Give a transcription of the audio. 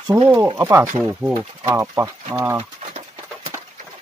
Suhu apa? Suhu apa?